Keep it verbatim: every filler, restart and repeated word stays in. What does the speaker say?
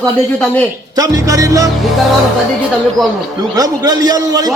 કરી દેજો તમે. ચમ નહીં કરી એટલે? નીકળવાનું કરી દેજો તમે કોમ. લુગડા બુગડા લઈ આલું વળી.